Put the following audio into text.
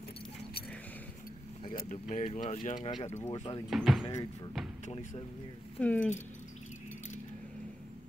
I got married when I was younger. I got divorced. I didn't get remarried for 27 years.